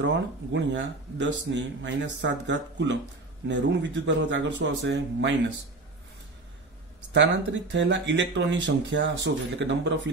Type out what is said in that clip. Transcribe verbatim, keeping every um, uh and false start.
ત્રણ ગુણ્યા દસની માઇનસ સાત ઘાત કુલમ અને ઋણ વિદ્યુત ભાર હોય તો આગળ શું આવશે? માઇનસ. સ્થાનાંતરિત થયેલા ઇલેક્ટ્રોનની સંખ્યા શોધો, એટલે કે નંબર ઓફ.